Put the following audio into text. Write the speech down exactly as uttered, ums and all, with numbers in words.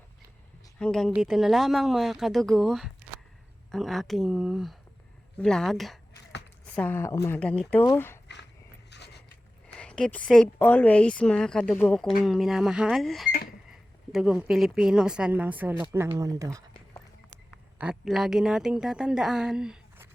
Hanggang dito na lamang, mga kadugo, ang aking vlog sa umagang ito. Keep safe always, mga kadugo kong minamahal. Dugong Pilipino saan mang sulok ng mundo. At lagi nating tatandaan.